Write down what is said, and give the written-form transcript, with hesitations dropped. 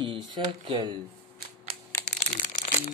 Segel.